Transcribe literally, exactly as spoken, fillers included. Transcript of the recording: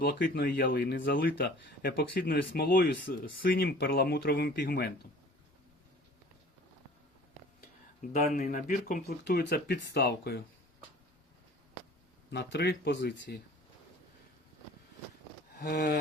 Блакитної ялини залита епоксидною смолою з синім перламутровим пігментом. Даний набір комплектується підставкою на три позиції.